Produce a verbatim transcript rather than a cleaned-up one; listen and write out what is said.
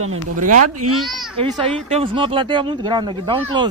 Obrigado. E é isso aí, temos uma plateia muito grande aqui. Dá um close.